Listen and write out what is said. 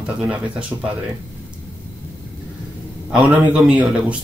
Una vez a su padre. A un amigo mío le gustaba.